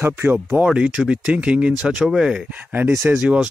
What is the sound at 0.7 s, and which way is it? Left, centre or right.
Speech, centre.